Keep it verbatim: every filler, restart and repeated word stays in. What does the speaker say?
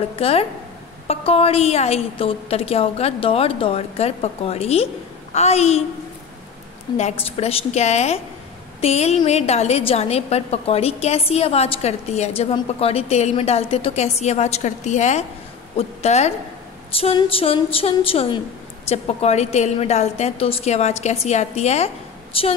कर पकौड़ी आई। तो उत्तर क्या होगा? दौड़ दौड़ कर पकौड़ी आई। नेक्स्ट प्रश्न क्या है? तेल में डाले जाने पर पकौड़ी कैसी आवाज़ करती है? जब हम पकौड़ी तेल में डालते हैं तो कैसी आवाज़ करती है? उत्तर छुन छुन छुन छुन। जब पकौड़ी तेल में डालते हैं तो उसकी आवाज़ कैसी आती है? छुन।